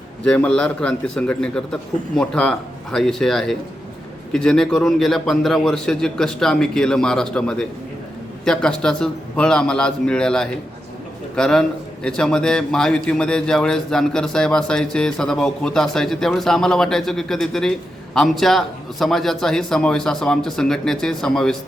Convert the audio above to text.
जय मल्हार क्रांती संघटनेकरता खूप मोठा हा विषय आहे की जेणेकरून गेल्या 15 वर्ष जे कष्ट आम्ही केलं महाराष्ट्रामध्ये, त्या कष्टाचं फळ आम्हाला आज मिळालं आहे. कारण याच्यामध्ये महायुतीमध्ये ज्यावेळेस जानकर साहेब असायचे, सदाभाऊ खोत असायचे, त्यावेळेस आम्हाला वाटायचं की कधीतरी आमच्या समाजाचाही समावेश असावा, आमच्या संघटनेचाही समावेश.